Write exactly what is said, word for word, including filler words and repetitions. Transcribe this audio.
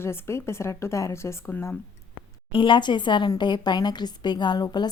Recipe pesarattu తయారు చేసుకుందాం. ఇలా చేశారంటే పైన క్రిస్పీగా, లోపల.